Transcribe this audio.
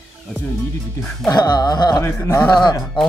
아, 지금 일이 늦게 밤에 끝나요.